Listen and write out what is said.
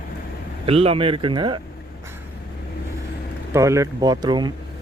எல்லாமே இருக்குங்க. Toilet, bathroom.